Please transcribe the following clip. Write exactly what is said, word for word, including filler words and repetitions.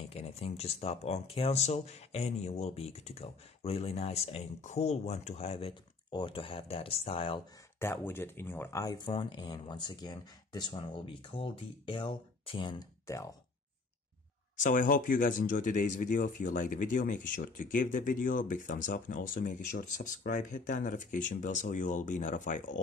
Anything, just tap on cancel and you will be good to go. Really nice and cool one to have it, or to have that style, that widget in your iPhone. And once again, this one will be called the L ten Del. So I hope you guys enjoyed today's video. If you like the video, make sure to give the video a big thumbs up, and also make sure to subscribe, hit that notification bell so you will be notified.